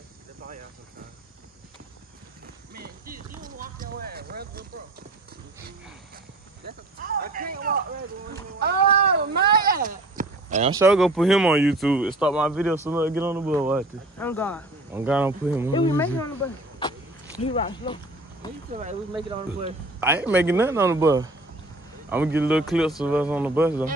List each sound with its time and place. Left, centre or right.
2.7 s a sound: right
3.4 s clip-clop: right
6.6 s speech: right
10.8 s speech: centre
15.0 s speech: centre
15.7 s speech: centre
17.4 s speech: centre
18.7 s speech: centre